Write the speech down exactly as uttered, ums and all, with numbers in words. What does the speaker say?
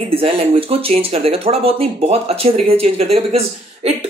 Design language को change कर देगा। थोड़ा बहुत नहीं, बहुत अच्छे तरीके से चेंज कर देगा, because it.